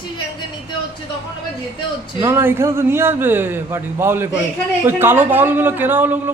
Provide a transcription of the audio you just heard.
নিতে হচ্ছে, তখন আবার যেতে হচ্ছে। না না, এখানে তো নিয়ে আসবে বাড়ি বাউলে করে। ওই কালো বাউলগুলো কেনা হলো, ওগুলো।